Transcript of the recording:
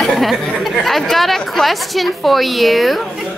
I've got a question for you.